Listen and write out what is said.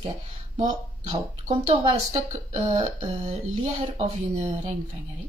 Maar het komt toch wel een stuk leger of je ringvinger. Hè.